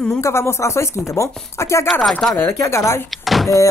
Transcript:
Nunca vai mostrar a sua skin, tá bom? Aqui é a garagem, tá, galera? Aqui é a garagem.